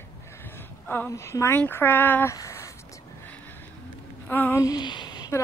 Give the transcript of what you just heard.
Minecraft, what